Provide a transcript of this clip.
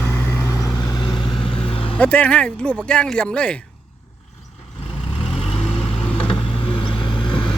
แล้วแต่งให้รูปบักย่างเหลี่ยมเลย